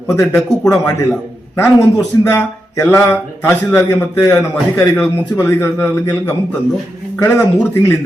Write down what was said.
ಮತ್ತೆ ಡಕ್ಕು ಕೂಡ ಮಾಡಲಿಲ್ಲ. ನಾನು ಒಂದು ವರ್ಷದಿಂದ ಎಲ್ಲ ತಹಶೀಲ್ದಾರ್ಗೆ ಮತ್ತೆ ನಮ್ಮ ಅಧಿಕಾರಿಗಳು, ಮುನ್ಸಿಪಲ್ ಅಧಿಕಾರಿಗಳಿಗೆಲ್ಲ ಗಮನ ತಂದು ಕಳೆದ 3 ತಿಂಗಳಿಂದ.